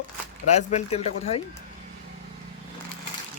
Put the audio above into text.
Rice brand তেলটা কোথায়?